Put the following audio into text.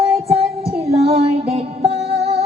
ยจันทร์ที่ลอยเด่นฟ้า